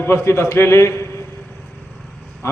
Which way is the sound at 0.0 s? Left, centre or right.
Left.